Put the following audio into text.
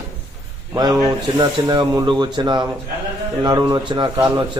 మేము చిన్న చిన్నగా ముళ్ళు వచ్చిన, నడుమును వచ్చిన, కాళ్ళు వచ్చిన.